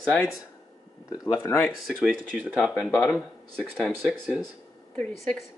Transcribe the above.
Sides, the left and right, 6 ways to choose the top and bottom. 6 times 6 is 36.